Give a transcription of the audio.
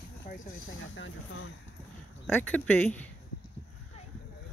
Probably somebody saying I found your phone. That could be.